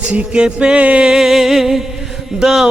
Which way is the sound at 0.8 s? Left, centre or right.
Right.